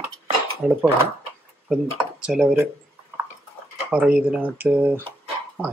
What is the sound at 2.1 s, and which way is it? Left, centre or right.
Speech, centre.